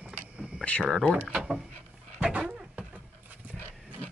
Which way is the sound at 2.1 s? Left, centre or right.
Right.